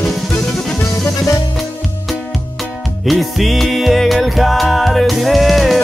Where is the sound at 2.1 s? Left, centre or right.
Centre.